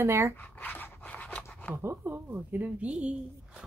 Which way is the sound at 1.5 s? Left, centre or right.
Centre.